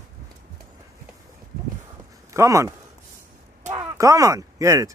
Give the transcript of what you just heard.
Come on. Come on, get it.